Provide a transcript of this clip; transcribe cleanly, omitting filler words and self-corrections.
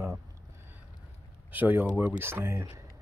Show y'all where we stand.